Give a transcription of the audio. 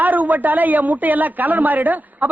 ஆர்வப்பட்டாலே என் முட்டையெல்லாம் கலர் மாறிடும்.